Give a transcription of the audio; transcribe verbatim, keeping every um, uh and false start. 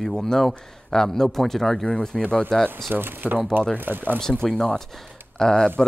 You will know. Um, no point in arguing with me about that, so, so don't bother. I, I'm simply not. Uh, but